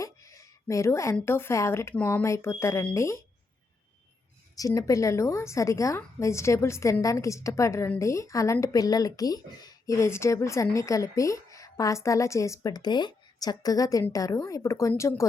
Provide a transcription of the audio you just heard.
మీరు ఎంతో favourite ma'am అయిపోతారండి. చిన్నపిల్లలు సరిగా వెజిటేబుల్స్ తినడానికి ఇష్టపడరండి. అలాంటి పిల్లలకి ఈ వెజిటేబుల్స్ అన్నీ కలిపి పాస్తాలా చేసి పెడితే చక్కగా తింటారు. ఇప్పుడు కొంచెం.